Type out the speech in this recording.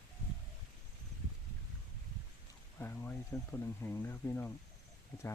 ปลาง้อยเชิงต้นแห้งๆเด้อพี่น้องอาจารย์